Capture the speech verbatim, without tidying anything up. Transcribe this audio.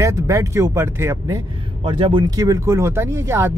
Death bed के ऊपर थे अपने, और जब उनकी बिल्कुल होता नहीं है कि आदमी।